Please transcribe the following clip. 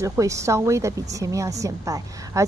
会稍微的比前面要显白，而。